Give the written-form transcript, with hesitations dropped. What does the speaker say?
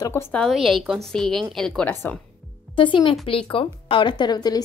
Otro costado y ahí consiguen el corazón. No sé si me explico. Ahora estaré utilizando